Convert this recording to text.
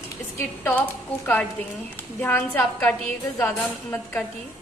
इसके टॉप को काट देंगे। ध्यान से आप काटिएगा, ज़्यादा मत काटिए।